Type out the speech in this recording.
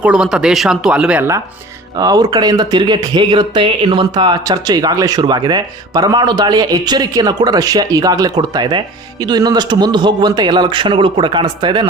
ಕೊಳ್ಳುವಂಥ ದೇಶ ಅಂತೂ ಅಲ್ವೇ ಅಲ್ಲ. ಅವ್ರ ಕಡೆಯಿಂದ ತಿರುಗೇಟ್ ಹೇಗಿರುತ್ತೆ ಎನ್ನುವಂಥ ಚರ್ಚೆ ಈಗಾಗಲೇ ಶುರುವಾಗಿದೆ. ಪರಮಾಣು ದಾಳಿಯ ಎಚ್ಚರಿಕೆಯನ್ನು ಕೂಡ ರಷ್ಯಾ ಈಗಾಗಲೇ ಕೊಡ್ತಾ ಇದೆ. ಇದು ಇನ್ನೊಂದಷ್ಟು ಮುಂದೆ ಹೋಗುವಂಥ ಎಲ್ಲ ಲಕ್ಷಣಗಳು ಕೂಡ ಕಾಣಿಸ್ತಾ ಇದೆ.